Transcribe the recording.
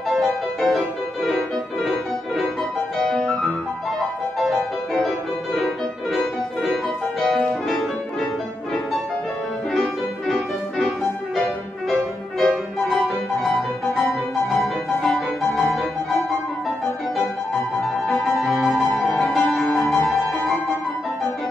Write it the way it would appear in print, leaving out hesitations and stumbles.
(no speech)